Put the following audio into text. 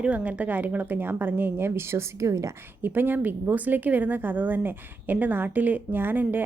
അങ്ങനത്തെ കാര്യങ്ങളൊക്കെ ഞാൻ പറഞ്ഞു കഴിഞ്ഞാൽ വിശ്വസിക്കുകയില്ല. ഇപ്പം ഞാൻ ബിഗ് ബോസിലേക്ക് വരുന്ന കഥ തന്നെ എന്റെ നാട്ടിൽ ഞാൻ എന്റെ